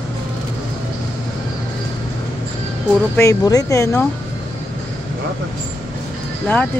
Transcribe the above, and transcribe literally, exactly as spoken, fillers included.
Puro favorite eh, no? Lahat. Lahat.